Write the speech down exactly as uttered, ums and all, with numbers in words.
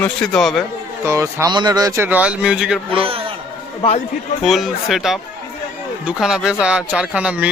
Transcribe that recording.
অনুষ্ঠিত হবে। তো সামনে রয়েছে রয়্যাল মিউজিকের পুরো full set up, দুখানা বেস আর চারখানা।